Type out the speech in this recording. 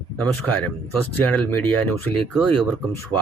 നമസ്കാരം, first channel media ന്യൂസിലേക്ക് ഏവർക്കും സ്വാഗതം.